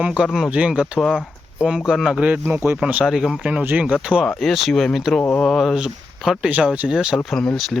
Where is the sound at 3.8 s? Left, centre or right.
Centre.